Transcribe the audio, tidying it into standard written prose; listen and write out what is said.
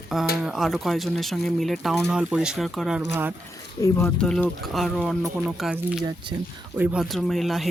আরো কয়েকজনের সঙ্গে মিলে টাউন হল পরিষ্কার করার ভার। এই ভদ্রলোক আরো অন্য কোনো কাজ নিয়ে যাচ্ছেন। ওই ভদ্রমহিলা।